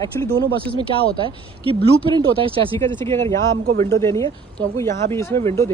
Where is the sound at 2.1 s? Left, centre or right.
Centre.